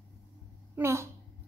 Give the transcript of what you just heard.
Meh.